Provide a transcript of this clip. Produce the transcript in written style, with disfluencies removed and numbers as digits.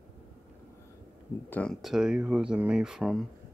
Don't tell you who they're made from.